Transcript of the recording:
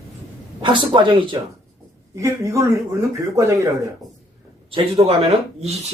학습 과정 있죠. 이걸 우리는 교육 과정이라고 그래요. 제주도 가면은 20.